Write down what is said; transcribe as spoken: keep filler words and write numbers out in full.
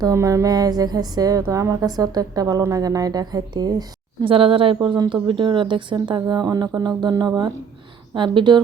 তো আমার মেয়ে যে খাইছে, তো আমার কাছে অত একটা ভালো লাগে না এটা খাইতে। যারা যারা এই পর্যন্ত ভিডিওটা দেখছেন তাকে অনেক অনেক ধন্যবাদ। আর ভিডিওর।